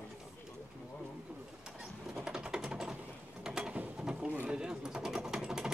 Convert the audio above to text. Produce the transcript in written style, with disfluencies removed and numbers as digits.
Det är den som står.